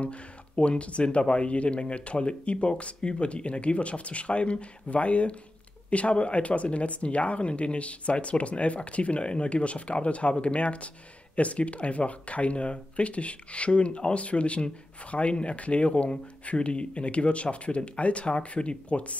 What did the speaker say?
Und sind dabei, jede Menge tolle E-Books über die Energiewirtschaft zu schreiben, weil ich habe etwas in den letzten Jahren, in denen ich seit 2011 aktiv in der Energiewirtschaft gearbeitet habe, gemerkt, es gibt einfach keine richtig schönen, ausführlichen, freien Erklärungen für die Energiewirtschaft, für den Alltag, für die Prozesse.